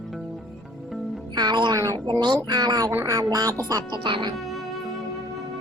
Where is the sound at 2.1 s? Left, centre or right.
Right.